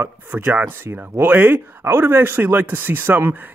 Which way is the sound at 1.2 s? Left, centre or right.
Right.